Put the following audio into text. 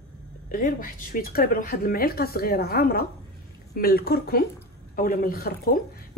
غير واحد شوية، تقريبا واحد المعلقة صغيرة عامرة من الكركم اولا من الخرقوم.